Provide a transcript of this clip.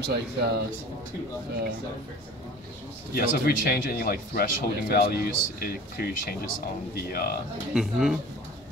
Like the Yeah, so if we change any like thresholding values, it clearly changes on the.